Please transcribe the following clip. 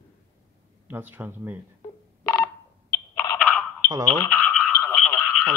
Let's transmit. Hello.